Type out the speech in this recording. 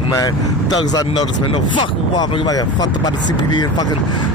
Man. Thugs I notice, man. No fuck with man. You might get fucked up by the CPD and fucking.